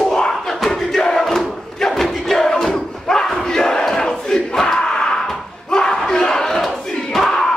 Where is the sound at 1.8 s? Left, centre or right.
Centre.